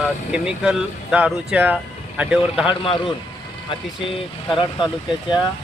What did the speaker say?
Chemical दारूच्या अड्ड्यावर धाड मारून अतिशय कराड तालुक्याच्या.